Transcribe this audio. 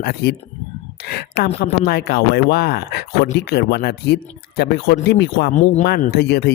อาทิตย์ ตามคำทำนายกล่าวไว้ว่า คนที่เกิดวันอาทิตย์ จะเป็นคนที่มีความมุ่งมั่นทะเยอทะ